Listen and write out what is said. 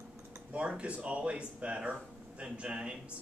Mark is always better than James.